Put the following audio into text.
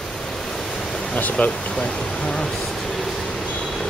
That's about 20 past.